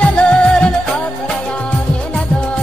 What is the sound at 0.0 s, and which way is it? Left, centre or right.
Music, left.